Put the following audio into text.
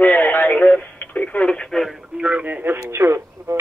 Yeah, that's pretty cool experience. It's true.